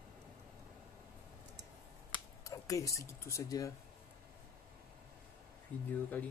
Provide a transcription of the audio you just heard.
Oke, segitu saja video kali.